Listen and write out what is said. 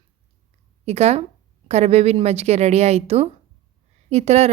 ಈಗ ಕರಿಬೇವಿನ ಮಜ್ಜಿಗೆ ರೆಡಿ ಆಯಿತು. ಈ ಥರ.